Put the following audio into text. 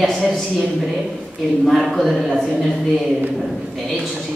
A ser siempre el marco de relaciones de derechos y